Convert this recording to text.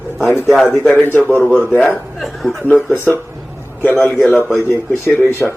आणि त्या अधिकाऱ्यांच्या बरोबर द्या, कुठनं कसं कॅनाल गेला पाहिजे, कशी रेषा.